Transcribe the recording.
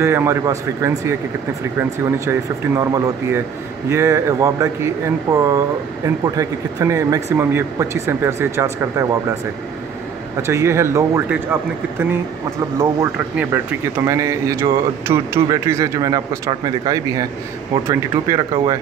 ये हमारे पास फ्रीक्वेंसी है कि कितनी फ्रीक्वेंसी होनी चाहिए, 50 नॉर्मल होती है। ये वापडा की इनपुट है कि कितने मैक्सिमम ये 25 एम्पेयर से चार्ज करता है वापडा से। अच्छा, ये है लो वोल्टेज, आपने कितनी मतलब लो वोल्ट रखनी है बैटरी की। तो मैंने ये जो टू बैटरीज है जो मैंने आपको स्टार्ट में दिखाई भी हैं वो 22 पे रखा हुआ है।